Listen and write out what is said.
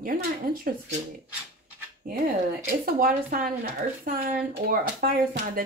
You're not interested. Yeah, it's a water sign and an earth sign or a fire sign that